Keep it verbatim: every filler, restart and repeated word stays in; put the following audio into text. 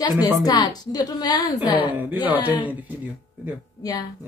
Just the family. Start. Ndio tumeanza. Eh, this is our Yeah. ten minute video. Ndio. Yeah.